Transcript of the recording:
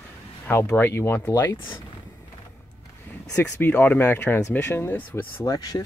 How bright you want the lights. 6-speed automatic transmission in this with SelectShift.